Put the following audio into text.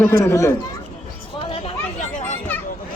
করে দিলেন।